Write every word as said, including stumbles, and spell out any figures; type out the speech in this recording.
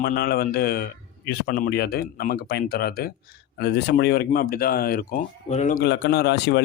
நம்மளால் வந்து யூஸ் பண்ண முடியாது, நமக்கு பயன் தராது. அந்த திசை முடிவு வரைக்குமே அப்படி தான் இருக்கும். ஓரளவுக்கு லக்கணம் ராசி.